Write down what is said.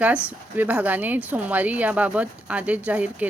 विकास विभागाने सोमवारी याबाबत आदेश जाहीर केले.